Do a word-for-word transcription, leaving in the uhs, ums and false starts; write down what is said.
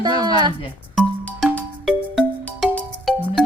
가 이제.